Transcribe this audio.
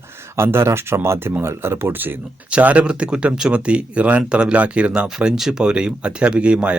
അന്താരാഷ്ട്ര മാധ്യമങ്ങൾ റിപ്പോർട്ട് ചെയ്യുന്നു. ചാരവൃത്തി കുറ്റം ചുമത്തി ഇറാൻ തടവിലാക്കിയിരുന്ന ഫ്രഞ്ച് പൌരയും അധ്യാപികയുമായ